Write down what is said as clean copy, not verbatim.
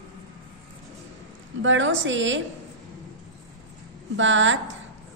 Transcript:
बड़ों से बात।